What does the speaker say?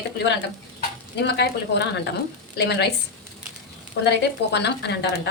పులిహోర అంటాం, నిమ్మకాయ పులిహోర అని అంటాము, లెమన్ రైస్. కొందరైతే పోపన్నం అని అంటారంట.